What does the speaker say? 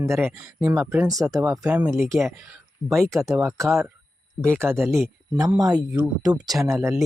ಎಂದರೆ, ನಿಮ್ಮ ಫ್ರೆಂಡ್ಸ್ ಅಥವಾ ಫ್ಯಾಮಿಲಿಗೆ ಬೈಕ್ ಅಥವಾ ಕಾರ್ ಬೇಕಾದಲ್ಲಿ ನಮ್ಮ ಯೂಟ್ಯೂಬ್ ಚಾನಲಲ್ಲಿ.